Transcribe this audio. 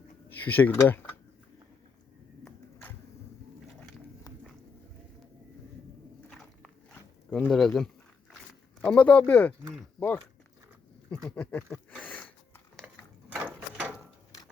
Şu şekilde. Gönderelim. Ahmet abi bak.